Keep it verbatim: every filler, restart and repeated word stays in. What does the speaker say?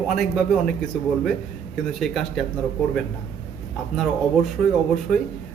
অনেকভাবে অনেক কিছু বলবে, কিন্তু সেই কাজটি আপনারা করবেন না। আপনারা অবশ্যই অবশ্যই।